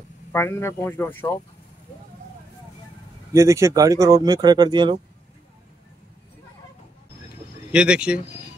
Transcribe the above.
Final में पहुंच गया हूँ शॉप। ये देखिए गाड़ी को रोड में खड़े कर दिए लोग। ये देखिए।